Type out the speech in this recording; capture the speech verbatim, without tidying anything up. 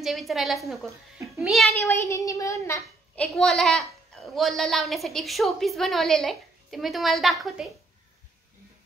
म्हणजे विचारायलाच नको. मी आणि वहिनींनी मिळून ना एक वॉल वॉलला लावण्यासाठी एक शोपीस बनवलेलं आहे, ते मी तुम्हाला दाखवते.